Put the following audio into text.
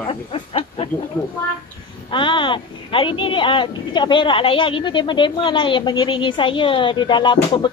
Ah, hari ni kita cakap Perak lah ya. Hari ni dema-dema lah yang mengiringi saya di dalam.